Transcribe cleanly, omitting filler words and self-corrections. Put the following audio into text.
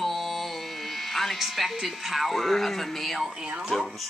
Unexpected power of a male animal. Kevin's.